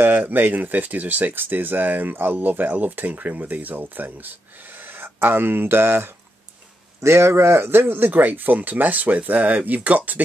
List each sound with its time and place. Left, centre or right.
0.1 s speech: right
7.0 s speech: right